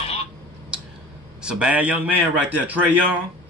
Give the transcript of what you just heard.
It's a bad young man right there, Trae Young.